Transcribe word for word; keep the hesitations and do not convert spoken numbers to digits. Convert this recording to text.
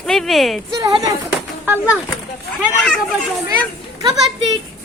Evet. Dur hemen. Allah. Hemen kapatalım. Kapattık.